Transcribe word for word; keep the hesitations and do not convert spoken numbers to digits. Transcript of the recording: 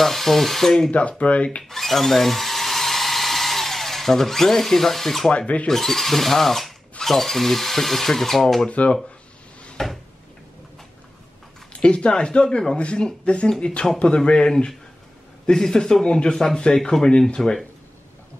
That's full speed, that's brake, and then now the brake is actually quite vicious. It doesn't half stop when you put the trigger forward, so it's nice. Don't get me wrong, this isn't this isn't the top of the range. This is for someone just, I'd say, coming into it.